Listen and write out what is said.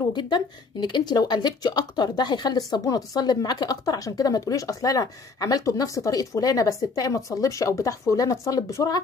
جدا انك انت لو قلبتي أكتر ده هيخلي الصابونه تصلب معاكي أكتر. عشان كده ما تقوليش أصل أنا عملته بنفس طريقه فلانه بس بتاعي ما تصلبش أو بتاع فلانه تصلب بسرعة.